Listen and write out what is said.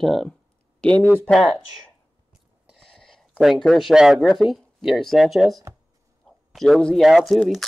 Time. Game use patch. Clayton Kershaw, Griffey, Gary Sanchez, Josie Altuve.